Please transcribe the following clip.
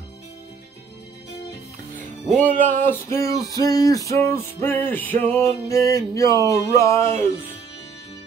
Would I still see suspicion in your eyes?